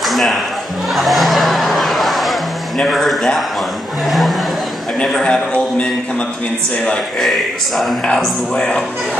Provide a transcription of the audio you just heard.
No. I've never heard that one. I've never had old men come up to me and say, like, hey, son, how's the whale?